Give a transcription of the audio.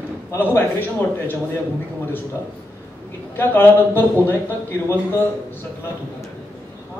मला खूप ॲग्रेशन वाटतं याच्यामध्ये, या भूमिकेमध्ये सुद्धा. इतक्या काळानंतर पुन्हा एकदा किरवंत जगला तुम्ही. हा.